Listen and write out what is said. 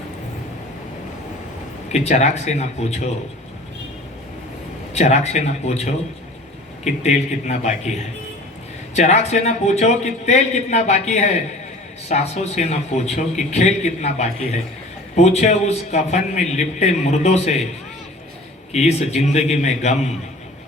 कि चराग से ना पूछो, चराग से ना पूछो कि तेल कितना बाकी है, चराग से ना पूछो कि तेल कितना बाकी है, सांसों से ना पूछो कि खेल कितना बाकी है, पूछो उस कफन में लिपटे मुर्दों से कि इस जिंदगी में गम।